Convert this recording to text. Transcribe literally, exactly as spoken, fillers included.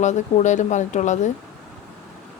കൂടുതലും പറഞ്ഞിട്ടുള്ളത്.